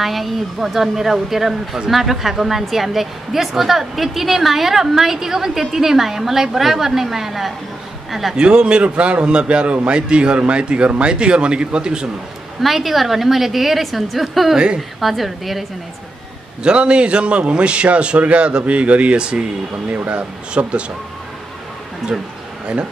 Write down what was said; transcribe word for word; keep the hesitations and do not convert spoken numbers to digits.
माया, यी जन्मेर उठेर माटो खाएको मान्छे, हामीलाई देशको त त्यति नै माया र माइतीको पनि त्यति नै माया, मलाई बराबर नै माया लाग्छ। यो मेरो प्राणभन्दा प्यारो माइती घर, माइती घर, माइती घर भन्ने गीत कतिको सुन्नु? माइती घर भन्ने मैले धेरै सुन्छु। है? हजुर, धेरै सुनेको छु। जननी जन्मभूमिस्या स्वर्गादपि गरियसी भन्ने एउटा शब्द छ जुन, होइन?